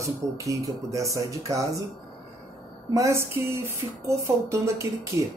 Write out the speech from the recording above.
Um pouquinho que eu puder sair de casa, mas que ficou faltando aquele quê.